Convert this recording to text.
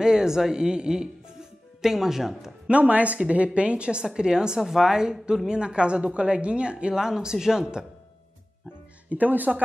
Mesa e tem uma janta. Não mais que de repente essa criança vai dormir na casa do coleguinha e lá não se janta. Então isso acaba